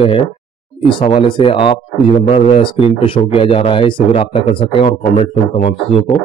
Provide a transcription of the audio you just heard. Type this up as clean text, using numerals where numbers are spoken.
हैं। इस हवाले से आप ये नंबर स्क्रीन पे शो किया जा रहा है, इससे भी राब्ता कर सकते हैं और कमेंट में तमाम चीज़ों को।